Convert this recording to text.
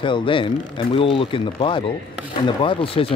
Tell them, and we all look in the Bible, and the Bible says.